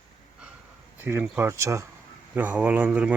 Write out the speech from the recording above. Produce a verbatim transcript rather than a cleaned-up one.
Trim parça ve havalandırma.